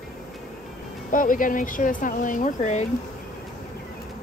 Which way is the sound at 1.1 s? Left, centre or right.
Left.